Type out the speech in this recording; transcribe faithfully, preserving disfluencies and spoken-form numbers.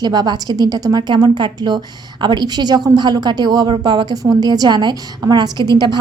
বাবা, আজকের দিনটা তোমার কেমন কাটলো? আবার ইপসি যখন ভালো কাটে, ও আবার বাবাকে ফোন দিয়ে জানায় আমার আজকের দিনটা।